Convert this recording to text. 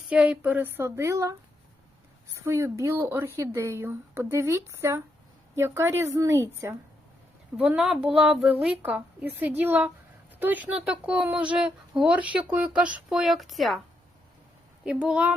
Я і пересадила свою білу орхідею. Подивіться, яка різниця. Вона була велика і сиділа в точно такому же горщику і кашпо, як ця. І була.